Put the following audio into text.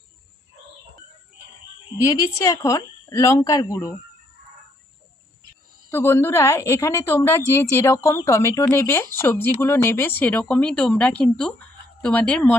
দিয়ে দিচ্ছি এখন লঙ্কার গুঁড়ো। তো বন্ধুরা, এখানে তোমরা যে যেরকম টমেটো নেবে, সবজিগুলো নেবে, সেরকমই তোমরা কিন্তু তোমাদের।